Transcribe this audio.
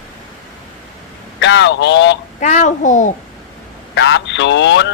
96 96 30